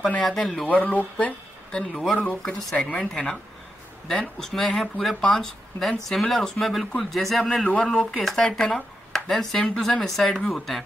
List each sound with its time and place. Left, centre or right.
0.2 s speech: centre
0.7 s speech: left
1.2 s a sound: centre
2.1 s speech: left; by 7.6 s centre
7.6 s speech: centre
8.5 s speech: centre